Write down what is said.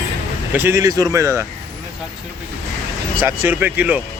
कशी दिली सुरमई दादा? 700 रुपये किलो. 700 रुपये किलो.